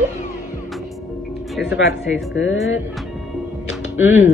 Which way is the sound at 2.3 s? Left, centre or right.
Left.